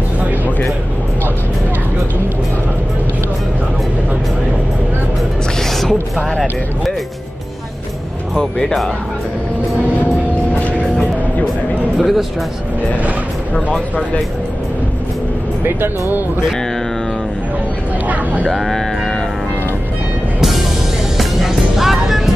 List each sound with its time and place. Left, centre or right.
5.6 s music: centre
8.4 s speech: centre
12.0 s speech: centre
13.7 s speech: left
15.6 s speech: right
18.0 s vehicle: right
18.5 s music: centre
20.3 s music: centre